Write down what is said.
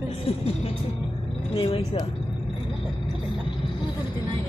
眠いそう。食べてない。